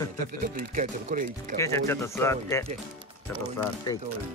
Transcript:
ちょっと一回、ちょっとこれ一回。ケイちゃん、ちょっと座って。ちょっと座って一回。